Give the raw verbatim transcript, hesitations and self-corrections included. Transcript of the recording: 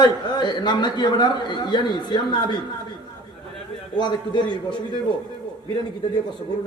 এই নাম না কি এবার? ইয়ানি সিয়াম না আবি? ও আজ একটু দেরি হইব, অসুবিধা হইব। বিরিয়ানি কিটা দিয়ে কষ্ট গরু।